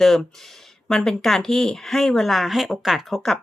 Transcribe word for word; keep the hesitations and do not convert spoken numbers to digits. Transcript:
ดิม มันเป็นการที่ให้เวลาให้โอกาสเขากลับ